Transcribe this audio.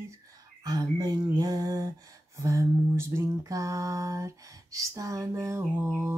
Amanhã vamos brincar, está na hora.